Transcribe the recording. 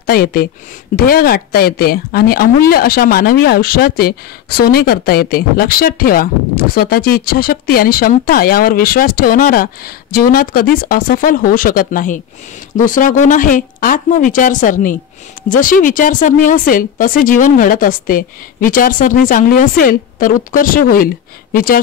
येते, ध्येय गाठता येते आणि अमूल्य अशा मानवी आयुष्याचे सोने करता येते. लक्षात ठेवा, स्वतःची इच्छाशक्ती आणि क्षमता यावर विश्वास ठेवणारा जीवनात कधीच असफल होऊ शकत नाही. दुसरा गुण आहे आत्मविचारसरणी. जशी विचारसरणी असेल तसे जीवन घडत असते. विचारसरणी चांगली असेल तर उत्कर्ष होईल. विचार.